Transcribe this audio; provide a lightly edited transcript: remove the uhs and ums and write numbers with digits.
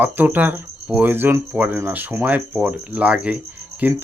অতটার প্রয়োজন পড়ে না, সময় পর লাগে কিন্তু।